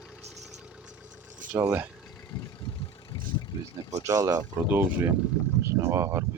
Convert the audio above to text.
Почали, тобто не почали, а продовжуємо жнива.